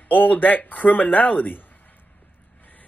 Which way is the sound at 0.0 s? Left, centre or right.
Left.